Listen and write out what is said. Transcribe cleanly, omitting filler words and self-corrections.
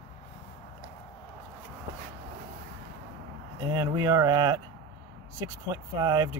And we are at 6.5